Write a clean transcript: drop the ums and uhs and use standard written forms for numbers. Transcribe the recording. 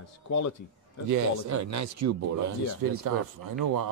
Quality. That's quality. Yes, Nice cue ball. It's very tough. I know.